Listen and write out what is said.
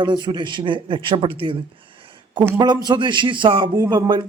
സുരേഷിനെ രക്ഷപ്പെടുത്തിയത്. കുമ്പളം സ്വദേശി സാബു മമ്മൻ,